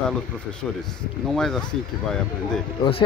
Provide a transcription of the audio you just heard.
A los professores, não é assim que vai aprender. O sea,